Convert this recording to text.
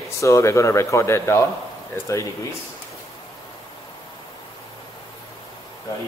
So we're going to record that down as 30 degrees. 30.